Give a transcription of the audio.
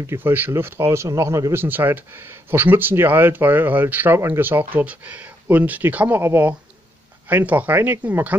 Die feuchte Luft raus und nach einer gewissen Zeit verschmutzen die halt, weil halt Staub angesaugt wird. Und die kann man aber einfach reinigen. Man kann